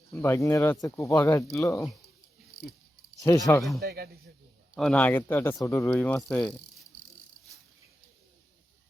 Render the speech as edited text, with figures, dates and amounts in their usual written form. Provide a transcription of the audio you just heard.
বাইকনের হচ্ছে কোপা কাটলো সেই সকাল। ও না, আগে তো একটা ছোট রুই মাছে।